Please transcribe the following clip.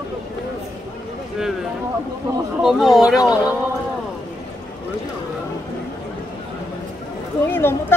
너무 어려워. 공이 너무.